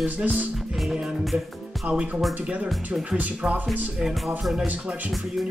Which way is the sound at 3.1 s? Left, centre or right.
Right.